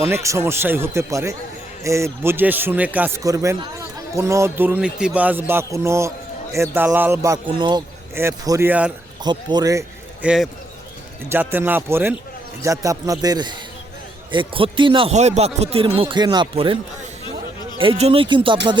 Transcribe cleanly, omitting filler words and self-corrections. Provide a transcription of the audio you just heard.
অনেক সমস্যাই হতে পারে। বুঝে শুনে কাজ করবেন। কোনো দুর্নীতিবাজ বা কোনো দালাল বা কোনো ফরিয়ার খপ্পরে যাতে না পড়েন, যাতে আপনাদের ক্ষতি না হয় বা ক্ষতির মুখে না পড়েন। এই জন্যই কিন্তু আপনাদের।